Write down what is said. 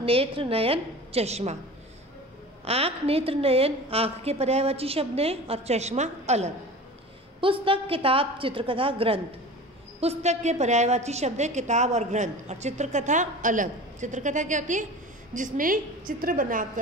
नेत्र, नयन, चश्मा। आँख, नेत्र, नयन आँख के पर्यायवाची शब्द हैं और चश्मा अलग। पुस्तक, किताब, चित्रकथा, ग्रंथ। पुस्तक के पर्यायवाची शब्द है किताब और ग्रंथ, और चित्रकथा अलग। चित्रकथा क्या होती है? जिसमें चित्र बनाकर।